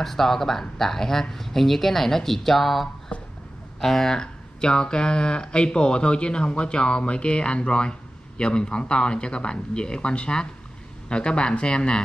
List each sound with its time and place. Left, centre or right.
0.0 s speech: centre
3.1 s a sound: left
3.8 s speech: centre